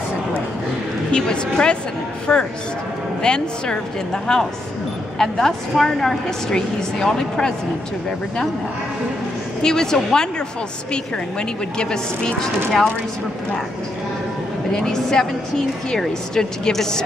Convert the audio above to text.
Way. He was president first, then served in the House. And thus far in our history, he's the only president to have ever done that. He was a wonderful speaker, and when he would give a speech, the galleries were packed. But in his 17th year, he stood to give a speech.